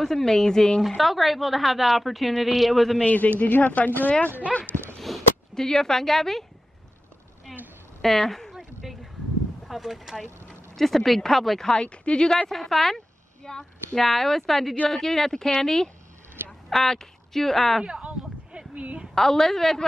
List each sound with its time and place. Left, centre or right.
0.0 s speech: centre
0.8 s a woman's voice: centre
3.1 s speech: left
5.1 s a sound: centre
5.5 s speech: centre
7.5 s a sound: centre
8.0 s a woman's voice: centre
9.7 s a woman's voice: centre
11.7 s speech: left
12.4 s a woman's voice: centre
17.8 s a sound: right
18.8 s a sound: right
19.1 s speech: centre